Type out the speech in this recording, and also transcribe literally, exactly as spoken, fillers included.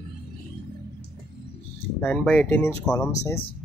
Nine by eighteen inch column size.